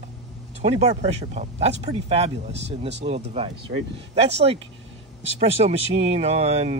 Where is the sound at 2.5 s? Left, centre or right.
Right.